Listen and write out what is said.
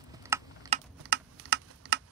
(no speech)